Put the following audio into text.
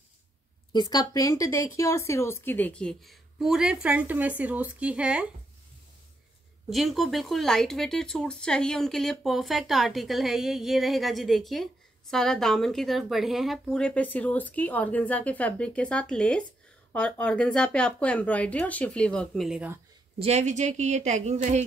इसका प्रिंट देखिए और सिरोस्की देखिए, पूरे फ्रंट में सिरोस्की है। जिनको बिल्कुल light weighted suits चाहिए उनके लिए परफेक्ट आर्टिकल है ये। ये रहेगा जी, देखिए सारा दामन की तरफ बढ़े हैं, पूरे पे सिरोस्की ऑर्गेन्जा के फैब्रिक के साथ लेस और ऑर्गेन्जा पे आपको एम्ब्रॉयडरी और शिफली वर्क मिलेगा। जय विजय की ये टैगिंग रहेगी।